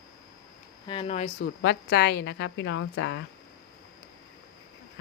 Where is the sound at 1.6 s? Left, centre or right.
Left.